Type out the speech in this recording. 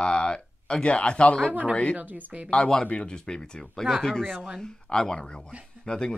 Again, I thought it looked great. I want a Beetlejuice baby. I want a Beetlejuice baby too. Like, not a real one. I want a real one. That thing was